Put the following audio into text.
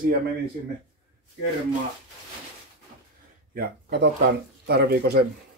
Meni sinne kermaa. Ja katsotaan, tarviiko se.